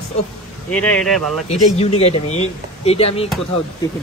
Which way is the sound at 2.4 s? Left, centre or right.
Centre.